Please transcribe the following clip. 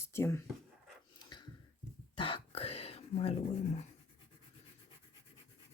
Так, малюємо.